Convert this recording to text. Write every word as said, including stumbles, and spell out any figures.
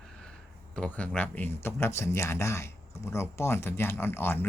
ตัวเครื่องรับเองต้องรับสัญญาณได้ สมมติเราป้อนสัญญาณอ่อนๆ